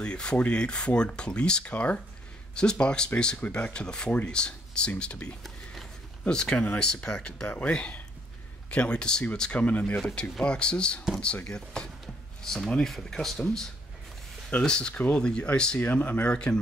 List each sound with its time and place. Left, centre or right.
0.0 s speech: centre